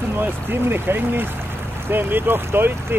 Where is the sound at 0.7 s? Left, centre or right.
Right.